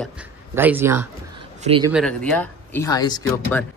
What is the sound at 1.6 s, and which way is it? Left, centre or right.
Speech, centre.